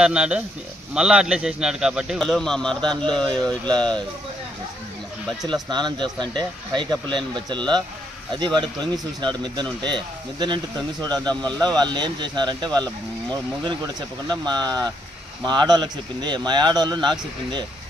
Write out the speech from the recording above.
అన్నాడు, మళ్ళీ అట్లే చేసినాడు. కాబట్టి వాళ్ళు మా మరదాన్లు ఇట్లా బచ్చల్లో స్నానం చేస్తుంటే పైకప్పు లేని బచ్చల్లో అది వాడు తొంగి చూసినాడు. మిద్దెనుంటే తొంగి చూడడం వల్ల వాళ్ళు ఏం చేసినారంటే వాళ్ళ మొగుని కూడా చెప్పకుండా మా ఆడవాళ్ళకి చెప్పింది, మా ఆడవాళ్ళు నాకు చెప్పింది.